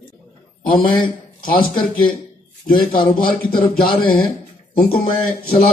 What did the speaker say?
और मैं खास करके जो ये कारोबार की तरफ जा रहे हैं, उनको मैं सलाह।